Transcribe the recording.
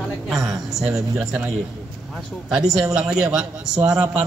Nah, saya menjelaskan lagi. Tadi saya ulang lagi ya Pak, suara.